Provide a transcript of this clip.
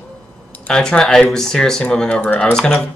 I was seriously moving over. I was gonna.